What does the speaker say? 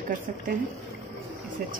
कर सकते हैं। इसे।